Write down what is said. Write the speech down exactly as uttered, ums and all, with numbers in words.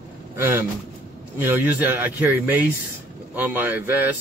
Um, you know, usually I, I carry mace on my vest.